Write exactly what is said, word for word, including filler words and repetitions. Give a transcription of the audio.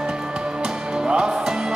I feel.